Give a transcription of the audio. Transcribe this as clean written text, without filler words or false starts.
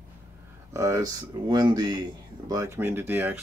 It's when the black community actually